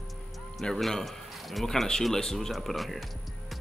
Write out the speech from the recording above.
Never know. And what kind of shoelaces would y'all put on here?